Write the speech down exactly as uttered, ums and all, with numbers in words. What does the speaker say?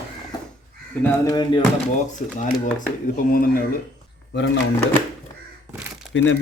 പിന്നെ അതിന് വേണ്ടിയുള്ള ബോക്സ്, നാല് ബോക്സ്. ഇതിപ്പോൾ മൂന്നെണ്ണേ ഉള്ളൂ, ഒരെണ്ണം ഉണ്ട്. പിന്നെ.